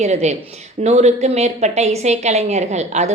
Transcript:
100க்கு மேற்பட்ட இசைக்கலைஞர்கள். அது.